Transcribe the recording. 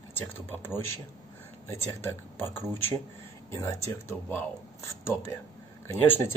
На тех, кто попроще, на тех, кто покруче, и на тех, кто вау, в топе. Конечно, те,